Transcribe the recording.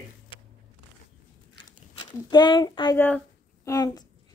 Then I go and